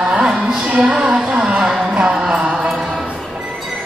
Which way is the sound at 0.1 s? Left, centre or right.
Centre.